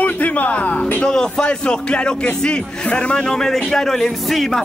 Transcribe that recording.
Última. Todos falsos, claro que sí. Hermano, me declaro el MC más.